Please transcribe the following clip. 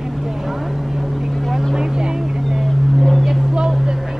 Down before the lengthening, and then Yeah, slow the.